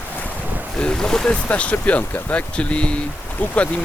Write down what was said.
No bo to jest ta szczepionka, tak? Czyli układ